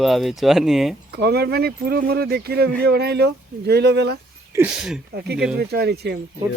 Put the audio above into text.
આ વેચવાની હે. કોમેન્ટમાં નહીં, પૂરું પૂરું દેખી લો, વિડીયો બનાવી લો, જોઈ લો પેલા. હકીકત વેચવાની છે એમ. ખોટું.